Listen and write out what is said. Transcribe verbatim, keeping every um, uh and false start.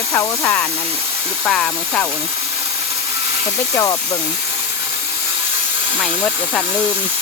เผาถ่านนั่นอยู่ป่าเมื่อเช้านี่ เพิ่นไปจอบเบิ่ง ใหม่หมดว่าซั่นลืม